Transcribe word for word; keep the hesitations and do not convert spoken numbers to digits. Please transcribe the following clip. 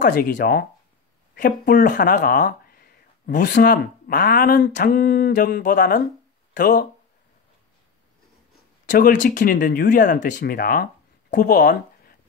효과적이죠. 횃불 하나가 무성한 많은 장정보다는 더 적을 지키는 데 유리하다는 뜻입니다. 구 번.